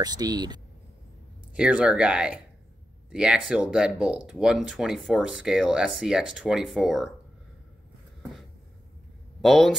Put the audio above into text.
Steed. Here's our guy, the axial deadbolt, 1/24 scale SCX24. Bone